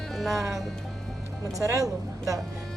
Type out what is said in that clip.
На моцареллу, да.